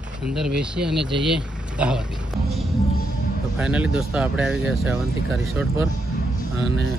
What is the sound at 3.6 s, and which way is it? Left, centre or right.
Speech, centre.